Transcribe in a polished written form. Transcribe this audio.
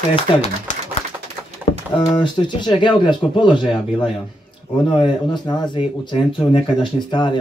Predstavljeno. Što se tiče geografskog položaja Bilaja, ono se nalazi u centru nekadašnje stare